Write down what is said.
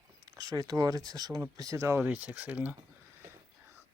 Що і твориться, що воно посідало, дивіться, як сильно.